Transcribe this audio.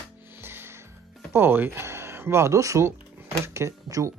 Poi vado su, perché giù.